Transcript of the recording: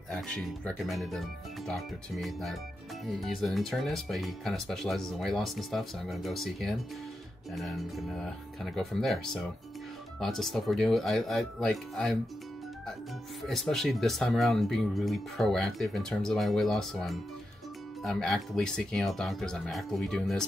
Actually recommended a doctor to me that he's an internist, but he kind of specializes in weight loss and stuff. So I'm going to go see him and then I'm going to kind of go from there. So lots of stuff we're doing. I'm especially this time around, I'm being really proactive in terms of my weight loss. So I'm actively seeking out doctors. I'm actively doing this.